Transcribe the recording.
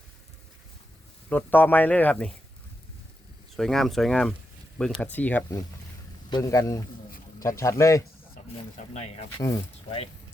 รถต่อไม้เลยครับนี่ สวยงามสวยงาม เบิ้งคัดซี่ครับนี่เบิ้งกันชัดๆเลย สับหนึ่งสับในครับ อืม สวย